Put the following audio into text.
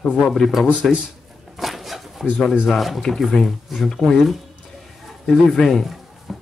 Eu vou abrir para vocês visualizar o que que vem junto com ele. Ele vem